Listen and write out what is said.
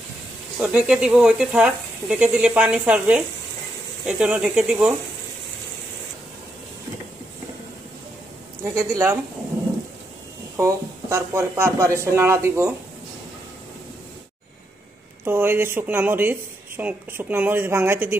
তো ঢেকে দিব, হইতে থাক। ঢেকে দিলে পানি ছাড়বে, এই জন্য ঢেকে দিব। ঢেকে দিলাম, হোক, তারপরে বারবার এসে নাড়া দিব। তো এই যে শুকনা মরিচ ভাঙাইতে দিব।